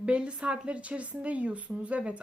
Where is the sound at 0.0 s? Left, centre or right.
Right.